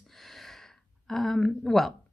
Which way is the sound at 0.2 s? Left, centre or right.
Centre.